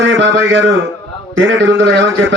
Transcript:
బాబాయ్ గారు తేనెటి బిందులో ఏమని చెప్పారు?